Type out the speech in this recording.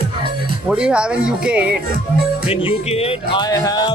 What do you have in UK8? In UK8, I have